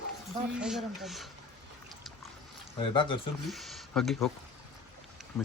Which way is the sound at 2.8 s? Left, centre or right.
Centre.